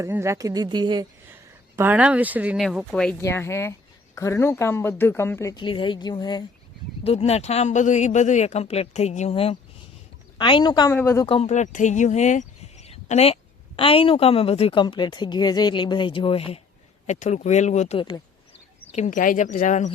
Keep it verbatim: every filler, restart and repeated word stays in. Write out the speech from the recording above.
કરીને રાખી દીધી હે. ભાણા વિસરીને હુકવાઈ ગયા હે. ઘરનું કામ બધું કમ્પ્લીટલી થઈ ગયું હે. દૂધના ઠામ બધું એ બધું એ કમ્પ્લીટ થઈ ગયું હે. આઈનું કામ એ બધું કમ્પ્લીટ થઈ ગયું હે અને આઈનું કામ એ બધું કમ્પ્લીટ થઈ ગયું હે. જો એટલે બધા જોવે હે. આજ થોડુંક વહેલું હતું એટલે, કેમ કે આજ આપણે જવાનું.